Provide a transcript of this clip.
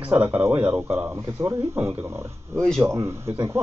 草だから多いだろうから、もうケツゴレでいいと思うけどな、俺。よいしょ。うん、別に怖